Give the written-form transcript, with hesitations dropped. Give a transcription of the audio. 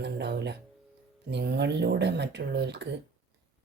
ഉണ്ടാവില്ല. നിങ്ങളിലൂടെ മറ്റുള്ളവർക്ക്.